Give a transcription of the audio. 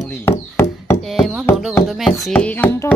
Chị mất lòng đâu của tôi mẹ xí trong.